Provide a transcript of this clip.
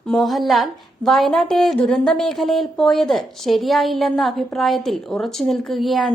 മോഹൻലാൽ വയനാട്ടിലെ ദുരന്ത മേഖലയിൽ പോയത് ശരിയായില്ലെന്ന അഭിപ്രായത്തിൽ ഉറച്ചു നിൽക്കുകയാണ്.